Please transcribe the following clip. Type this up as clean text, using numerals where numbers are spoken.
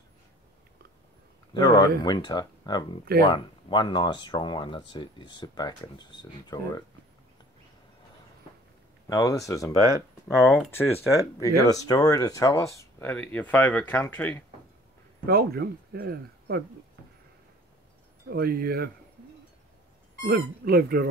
They're right in winter. Have one nice strong one, that's it. You sit back and just enjoy it. No, this isn't bad. Oh, cheers, Dad. You got a story to tell us about your favourite country? Belgium, yeah. I lived it.